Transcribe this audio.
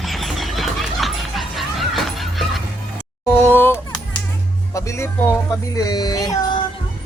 Po. Pabili po, pabili.